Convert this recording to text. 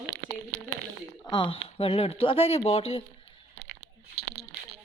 ചെയ്തിട്ടുണ്ട്, എല്ലാം ചെയ്തു. ആ, വെള്ളം എടുത്തു. അതായത് ബോട്ടിൽ.